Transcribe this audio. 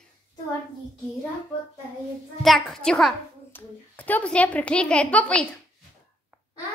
Дворники работают. Так, тихо. Кто быстрее прикликает попыт?